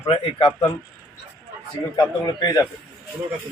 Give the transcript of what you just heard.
আপনারা এই কাপ্তান, সিঙ্গেল কাপ্তানগুলো পেয়ে যাবেন।